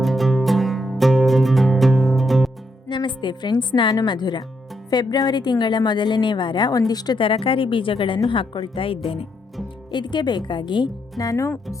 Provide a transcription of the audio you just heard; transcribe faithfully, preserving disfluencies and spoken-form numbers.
ನಮಸ್ತೆ ಫ್ರೆಂಡ್ಸ್, ನಾನು ಮಧುರ. ಫೆಬ್ರವರಿ ತಿಂಗಳ ಮೊದಲನೇ ವಾರ ಒಂದಿಷ್ಟು ತರಕಾರಿ ಬೀಜಗಳನ್ನು ಹಾಕ್ಕೊಳ್ತಾ ಇದ್ದೇನೆ. ಇದಕ್ಕೆ ಬೇಕಾಗಿ ನಾನು.